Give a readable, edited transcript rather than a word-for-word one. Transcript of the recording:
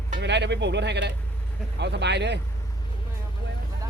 ไม่เป็นไรเดี๋ยวไปปลูกรถให้ก็ได้ เอาสบายเลย